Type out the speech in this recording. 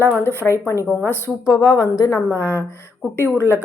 வந்து ஃப்ரை பண்ணிக்கோங்க. சூப்பராக வந்து நம்ம குட்டி உருளை.